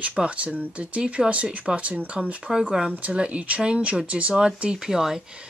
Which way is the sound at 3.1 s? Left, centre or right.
Right.